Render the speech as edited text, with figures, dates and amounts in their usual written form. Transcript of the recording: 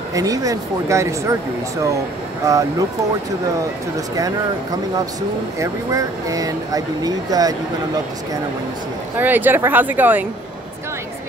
And even for guided surgery. So look forward to the scanner coming up soon everywhere, and I believe that you're going to love the scanner when you see it. All right, Jennifer, how's it going? It's going.